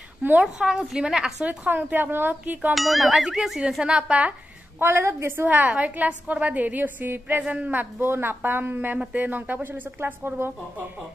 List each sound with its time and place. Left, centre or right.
0.7 s a woman's voice: centre
1.4 s a woman's voice: right
2.7 s speech: centre
3.8 s a woman's voice: right
4.7 s speech: right
5.5 s a woman's voice: right
7.4 s a woman's voice: right
8.1 s a woman's voice: right